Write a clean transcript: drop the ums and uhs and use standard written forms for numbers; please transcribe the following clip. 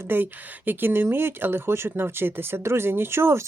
Людей, які не вміють, але хочуть навчитися. Друзі, нічого в